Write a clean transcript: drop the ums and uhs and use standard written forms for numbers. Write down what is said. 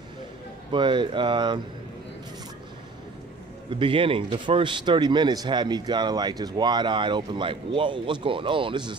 But the beginning, the first 30 minutes had me kind of like just wide-eyed open, like, whoa, what's going on? This is